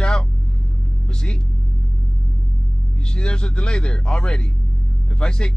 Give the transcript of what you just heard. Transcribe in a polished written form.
Out. But see, you see there's a delay there already. If I say